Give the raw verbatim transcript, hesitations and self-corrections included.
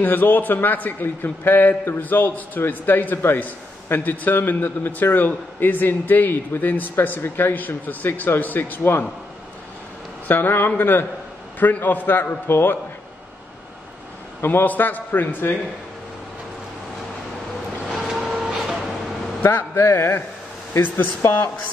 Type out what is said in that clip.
Has automatically compared the results to its database and determined that the material is indeed within specification for six oh six one. So now I'm gonna print off that report, and whilst that's printing, that there is the Spark.